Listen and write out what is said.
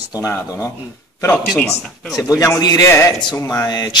Stonato, no? Però insomma, se vogliamo dire, insomma,